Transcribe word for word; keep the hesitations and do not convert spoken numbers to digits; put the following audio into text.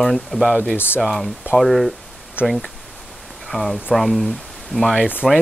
Learned about this um, powder drink uh, from my friend.